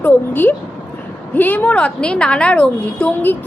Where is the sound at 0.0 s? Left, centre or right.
Left.